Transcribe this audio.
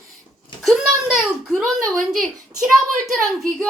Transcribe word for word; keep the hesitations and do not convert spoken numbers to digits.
근데 그런데 왠지 티라볼트랑 비교.